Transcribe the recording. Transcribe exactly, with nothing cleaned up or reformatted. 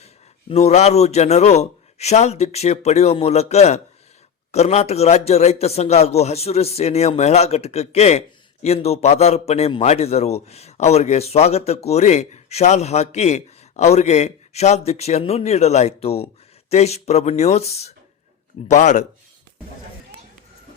ನೂರಾರು ಜನರು ಶಾಲ್ ದೀಕ್ಷೆ ಪಡೆಯುವ ಮೂಲಕ ಕರ್ನಾಟಕ ರಾಜ್ಯ ರೈತ ಸಂಘ ಹಾಗೂ ಹಸಿರು ಸೇನೆಯ ಮಹಿಳಾ ಘಟಕಕ್ಕೆ ಇಂದು ಪಾದಾರ್ಪಣೆ ಮಾಡಿದರು. ಅವರಿಗೆ ಸ್ವಾಗತ ಕೋರಿ ಶಾಲ್ ಹಾಕಿ ಅವರಿಗೆ ಶಾಲ್ ದೀಕ್ಷೆಯನ್ನು ನೀಡಲಾಯಿತು. ತೇಜ್ ಪ್ರಭು ನ್ಯೂಸ್, ಬಾಡ್.